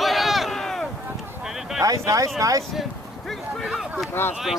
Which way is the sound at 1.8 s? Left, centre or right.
Right.